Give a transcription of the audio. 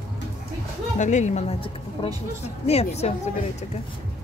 Налей лимонадик попробуй. Нет, все, забирайте, ага.